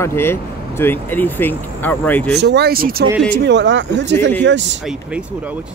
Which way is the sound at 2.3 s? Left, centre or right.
Right.